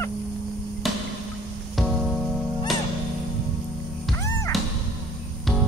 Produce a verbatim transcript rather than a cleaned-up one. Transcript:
(no speech)